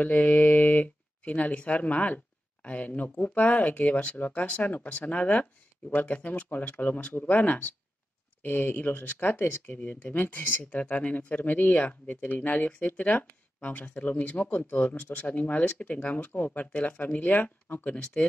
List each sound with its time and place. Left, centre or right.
0.0 s speech: left